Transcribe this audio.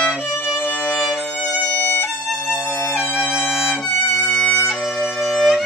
(no speech)